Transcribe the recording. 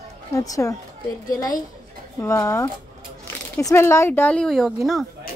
अच्छा। फिर जलाई। वाह, इसमें लाइट डाली हुई होगी ना?